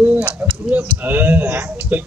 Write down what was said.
អាទៅគ្រឿប អឺអាចុច។